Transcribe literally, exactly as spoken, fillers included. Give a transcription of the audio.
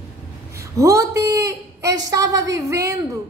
Ruth estava vivendo.